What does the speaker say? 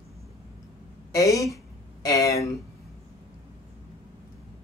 A N。